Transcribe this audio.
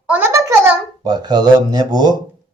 Ona bakalım. Bakalım ne bu?